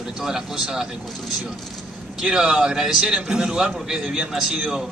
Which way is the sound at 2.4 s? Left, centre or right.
Right.